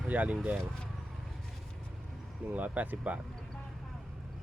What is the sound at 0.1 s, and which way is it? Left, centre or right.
Speech, right.